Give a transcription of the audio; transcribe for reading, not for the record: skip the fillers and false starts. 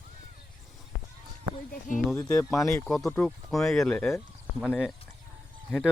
নদীতে পানি কতটুকু কমে গেলে মানে হেঁটে।